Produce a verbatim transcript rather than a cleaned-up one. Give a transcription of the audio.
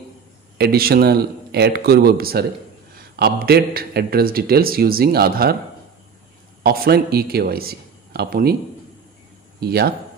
Additional add কৰিব বিচাৰে, update address details using Aadhaar offline e K Y C, আপুনি ইয়াত।